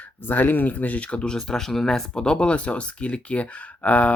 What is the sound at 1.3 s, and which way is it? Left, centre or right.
Speech, centre.